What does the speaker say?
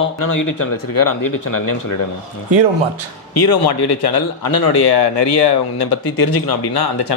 என்னென்ன YouTube channel வச்சிருக்காரு, அந்த YouTube channel name சொல்லிடுங்க. Hero Mart. Hero Mart YouTube channel. அண்ணனுடைய நிறைய உன்னை பற்றி தெரிஞ்சுக்கணும் அப்படின்னா அந்த சேனல்.